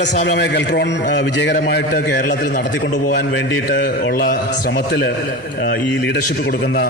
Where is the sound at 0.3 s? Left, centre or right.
Left.